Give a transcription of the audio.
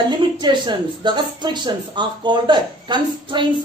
Limitations, the restrictions are called constraints.